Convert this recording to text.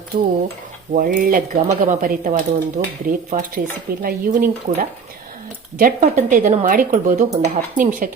ಒಳ್ಳೆ ಘಮ ಘಮ ಭರಿತವಾದ ಒಂದು ಬ್ರೇಕ್ಫಾಸ್ಟ್ ರೆಸಿಪಿ ಇಲ್ಲ, ಈವ್ನಿಂಗ್ ಕೂಡ ಜಟ್ಪಟ್ ಅಂತ ಇದನ್ನು ಮಾಡಿಕೊಳ್ಬೋದು ಒಂದು 10 ನಿಮಿಷಕ್ಕೆ.